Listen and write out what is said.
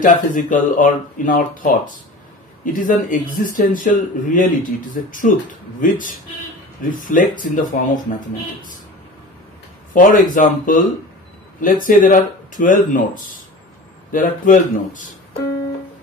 Metaphysical or in our thoughts. It is an existential reality. It is a truth which reflects in the form of mathematics. For example, let's say there are 12 notes. There are 12 notes.